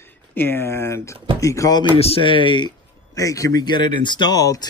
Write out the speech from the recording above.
And he called me to say, hey, can we get it installed?